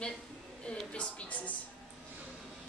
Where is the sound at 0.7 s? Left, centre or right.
Left.